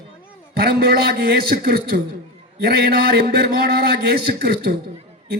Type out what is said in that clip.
பரம்பொருளாகிய இயேசு கிறிஸ்து, இறையனார் எம்பெருமானாராகிய இயேசு கிறிஸ்து.